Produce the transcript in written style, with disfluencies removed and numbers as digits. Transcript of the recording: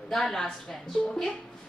The Last Bench. Okay.